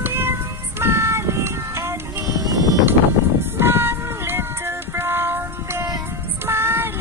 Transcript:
Smiling at me. One little brown bear smiling.